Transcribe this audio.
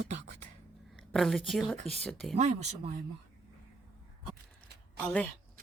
Отак от. Прилетіло і сюди. Маємо, що маємо. Але.